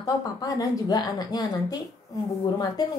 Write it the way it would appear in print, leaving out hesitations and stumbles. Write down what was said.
Atau papa dan juga anaknya. Nanti Bu Guru Martin.